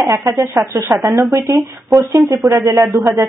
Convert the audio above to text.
1797টি, পশ্চিম ত্রিপুরা জেলার 2000।